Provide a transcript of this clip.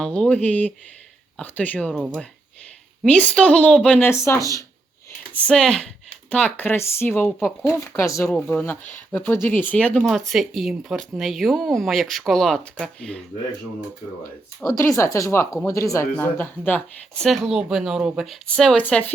Технології. А хто ж його робить? Місто Глобине, Саш. Це так красива упаковка зроблена. Ви подивіться, я думала, це імпортне. Йома, як шоколадка. Підожди, як же воно відкривається? Одрізати, це ж вакуум, одрізати Одрізати? треба. Да. Це Глобино робить. Це оця.